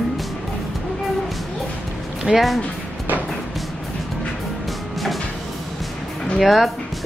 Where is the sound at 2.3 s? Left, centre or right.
Centre.